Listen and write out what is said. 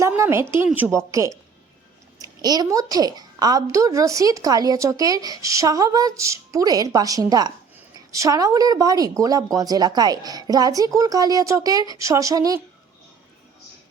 নামে তিন যুবককে। এর মধ্যে আব্দুর রশিদ কালিয়াচকের শাহবাজপুরের বাসিন্দা, সানাউলের বাড়ি গোলাপগঞ্জ এলাকায়, রাজিকুল কালিয়াচকের শ্মশানিক।